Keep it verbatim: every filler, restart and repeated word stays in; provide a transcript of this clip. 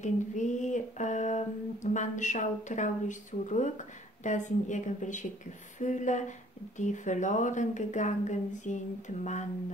Irgendwie, ähm, man schaut traurig zurück, da sind irgendwelche Gefühle, die verloren gegangen sind, man